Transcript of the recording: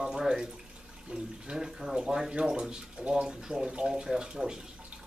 Ray, with Lieutenant Colonel Mike Yeomans along controlling all task forces.